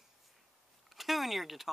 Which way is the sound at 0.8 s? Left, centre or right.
Centre.